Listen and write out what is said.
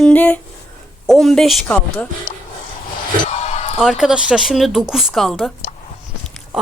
Şimdi 15 kaldı. Arkadaşlar, şimdi 9 kaldı.